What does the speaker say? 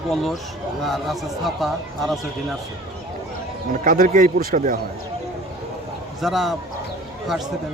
কলস, আর আছে ছাতা, আর আছে ডিনার সেট। মানে কাদেরকে এই পুরস্কার দেওয়া হয়? যারা ফার্স্ট সেকেন্ড।